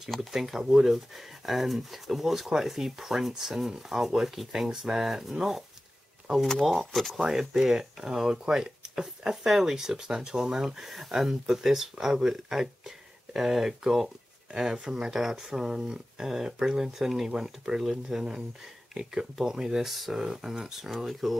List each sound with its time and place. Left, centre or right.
0.3 s speech: centre
6.7 s speech: centre
7.7 s speech: centre
19.3 s speech: centre